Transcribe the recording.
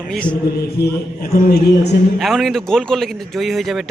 Miss. এখনো এগিয়ে আছেন। এখন কিন্তু গোল করলে কিন্তু জয়ী হয়ে যাবে।